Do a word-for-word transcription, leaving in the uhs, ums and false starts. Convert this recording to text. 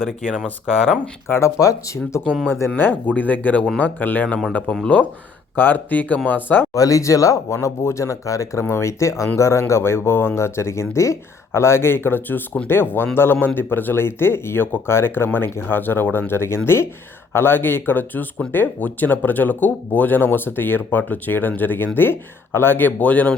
అందరికీ నమస్కారం. కడప చింతకొమ్మదిన్నె గుడి దగ్గర ఉన్న కళ్యాణ మండపంలో కార్తీక మాస బలిజల వనభోజన కార్యక్రమం అయితే అంగరంగ వైభవంగా జరిగింది. అలాగే ఇక్కడ చూసుకుంటే వందల మంది ప్రజలైతే ఈ యొక్క కార్యక్రమానికి హాజరవ్వడం జరిగింది. అలాగే ఇక్కడ చూసుకుంటే వచ్చిన ప్రజలకు భోజన వసతి ఏర్పాట్లు చేయడం జరిగింది. అలాగే భోజనం.